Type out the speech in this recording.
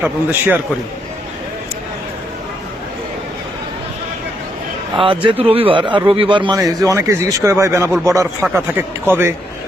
আপনাদের শেয়ার করি। আর যেহেতু রবিবার, আর রবিবার মানে যে অনেকে জিজ্ঞেস করে ভাই বেনাপোল বর্ডার ফাঁকা থাকে কবে?